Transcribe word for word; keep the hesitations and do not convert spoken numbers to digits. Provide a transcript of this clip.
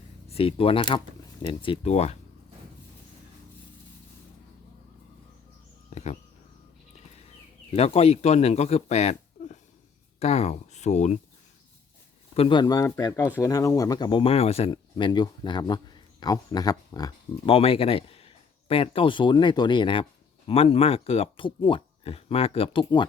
สี่ตัวนะครับ เด่นสี่ตัว นะครับ แล้วก็อีกตัวหนึ่งก็คือแปด เก้าศูนย์ เพื่อนๆว่าแปดเก้าศูนย์ห้าลงวดมันกับโบมาว่าสั่นแมนอยู่นะครับเนาะเอานะครับอ่ะเบาไม่ก็ได้ แปดเก้าศูนย์ในตัวนี้นะครับ มันมาเกือบทุกงวด มาเกือบทุกงวด